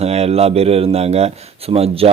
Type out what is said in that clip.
எல்லா பேரும் இருந்தாங்க. சும்மா.